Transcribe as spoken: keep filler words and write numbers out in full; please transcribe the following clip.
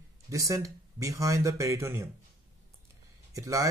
Descend behind the peritoneum. It lies